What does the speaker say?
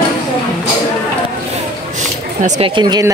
Mas kin.